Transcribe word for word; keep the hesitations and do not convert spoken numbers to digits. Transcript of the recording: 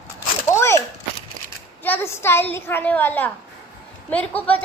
ओए ज्यादा स्टाइल दिखाने वाला, मेरे को पता।